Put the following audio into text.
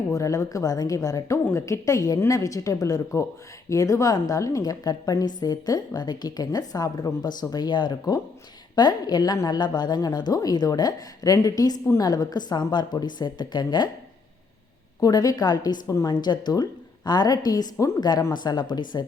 ஓரளவுக்கு வதங்கி வரட்டும். உங்கள் கிட்ட என்ன வெஜிடபிள் இருக்கோ எதுவாக இருந்தாலும் நீங்கள் கட் பண்ணி சேர்த்து வதக்கிக்கங்க. சாப்பிட ரொம்ப சுவையாக இருக்கும். இப்போ எல்லாம் நல்லா வதங்கினதும் இதோட 2 டீஸ்பூன் அளவுக்கு சாம்பார் பொடி சேர்த்துக்கங்க. கூடவே 1/4 டீஸ்பூன் மஞ்சத்தூள், 1/2 டீஸ்பூன் கரம் மசாலா பொடி சேர்த்து.